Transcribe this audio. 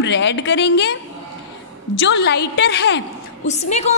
Red करेंगे। जो lighter है उसमें कौन